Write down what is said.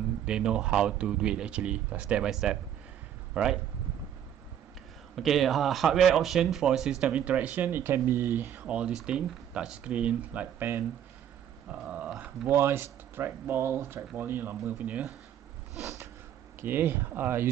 They know how to do it actually, step by step. Alright. Okay, hardware option for system interaction, it can be all these things: touch screen, light pen, voice, trackball. Trackball ni lama punya. Okay.